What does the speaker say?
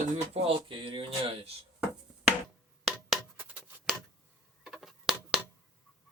Дві палки і рівняєш.